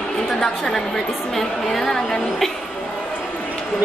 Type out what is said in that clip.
Introduction, advertisement. May na lang gani.